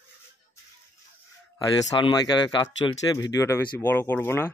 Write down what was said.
আজ সানমাইকারের কাজ চলছে, ভিডিওটা বেশি বড় করব না।